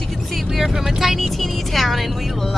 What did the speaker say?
You can see we are from a tiny, teeny town and we love